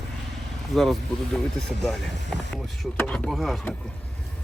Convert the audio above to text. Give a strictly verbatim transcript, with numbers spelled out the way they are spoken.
Зараз буду дивитися далі. Ось що там в багажнику.